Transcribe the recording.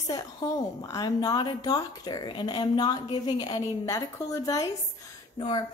At home. I'm not a doctor and am not giving any medical advice nor